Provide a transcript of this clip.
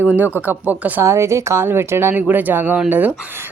ఉంది. ఒక కప్పు ఒక్కసారి అయితే కాలు పెట్టడానికి కూడా జాగా ఉండదు.